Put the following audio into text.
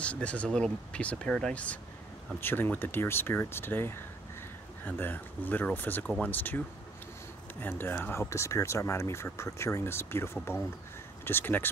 This is a little piece of paradise. I'm chilling with the deer spirits today, and the literal physical ones too. And I hope the spirits aren't mad at me for procuring this beautiful bone. It just connects.